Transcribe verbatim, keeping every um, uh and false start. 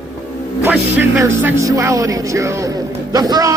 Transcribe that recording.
Question their sexuality, Joe. The fraud.